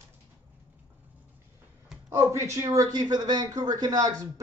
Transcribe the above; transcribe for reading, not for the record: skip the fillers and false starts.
O-Pee-Chee rookie for the Vancouver Canucks,